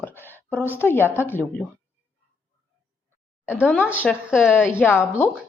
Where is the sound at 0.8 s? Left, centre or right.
Left.